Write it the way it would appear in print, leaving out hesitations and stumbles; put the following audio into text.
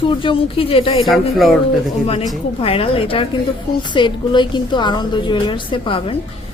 সূর্যমুখী যেটা, এটা কিন্তু মানে খুব ভাইরাল। এটার কিন্তু ফুল সেটগুলোই কিন্তু আনন্দ জুয়েলার্সে পাবেন।